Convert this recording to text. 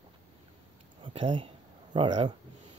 Okay, righto.